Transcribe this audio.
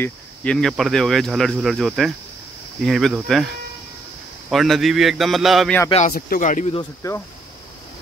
ये इनके पर्दे हो गए, झालर झूलर जो होते हैं यहीं पे धोते हैं। और नदी भी एकदम, मतलब आप यहाँ पे आ सकते हो, गाड़ी भी धो सकते हो।